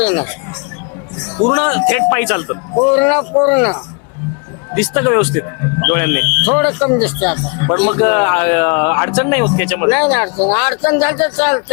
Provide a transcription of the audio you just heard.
नाही. पूर्ण थेट पायी चालतात? पूर्ण पूर्ण. दिसतं का व्यवस्थित डोळ्यांनी? थोडं कमी दिसते आता. पण मग अडचण नाही होत त्याच्यामध्ये? नाही ना अडचण. अडचण झाली तर चालतं.